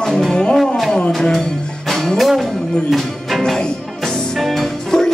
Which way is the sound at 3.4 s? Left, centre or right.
Centre.